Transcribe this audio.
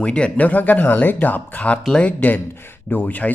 วยเด็ดแนวทางการหาเลขดับคัดเลขเด่น โดยใช้